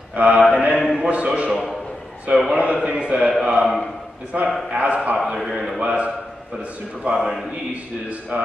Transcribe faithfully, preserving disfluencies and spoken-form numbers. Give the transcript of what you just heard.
Uh, and then more social. So one of the things that um, it's not as popular here in the West, but it's super popular in the East, is uh,